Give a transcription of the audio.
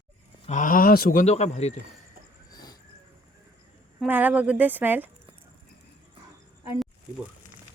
हा सुगंध काय भारी येतोय. मला बघू दे स्मेल. ही बघ.